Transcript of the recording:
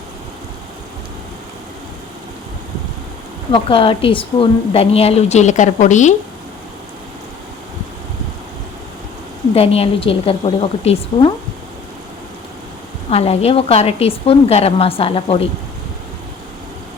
1 tea spoon ధనియాలు జీలకర్ర పొడి, ధనియాలు జీలకర్ర పొడి 1 టీ స్పూన్, అలాగే ఒక అర టీ స్పూన్ గరం మసాలా పొడి.